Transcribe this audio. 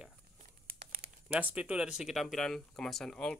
Nah, seperti itu dari segi tampilan kemasan Old.